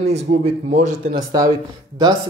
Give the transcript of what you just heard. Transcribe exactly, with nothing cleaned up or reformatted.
Izgubiti, možete nastaviti da se.